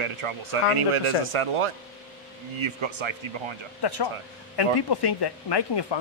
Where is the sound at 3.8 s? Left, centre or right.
Left.